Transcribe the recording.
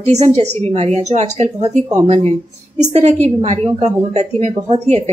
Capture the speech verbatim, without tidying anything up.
Autism जैसी बीमारियां जो आजकल बहुत ही कॉमन है, इस तरह की बीमारियों का होम्योपैथी में बहुत ही।